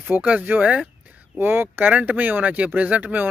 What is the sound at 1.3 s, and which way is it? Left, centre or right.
Speech, right.